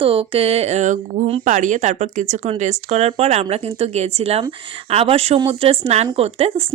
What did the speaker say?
তো ওকে ঘুম পাড়িয়ে তারপর কিছুক্ষণ রেস্ট করার পর আমরা কিন্তু গেছিলাম আবার সমুদ্রে স্নান করতে। তো।